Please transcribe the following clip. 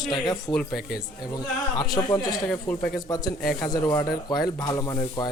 টাকা full package এবং 850 টাকায় ফুল প্যাকেজ পাচ্ছেন 1000 ওয়ার্ডের কয়েল, ভালো মানের কয়েল।